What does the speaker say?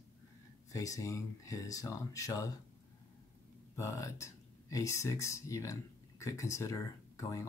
facing his shove, but ace-6 even could consider going.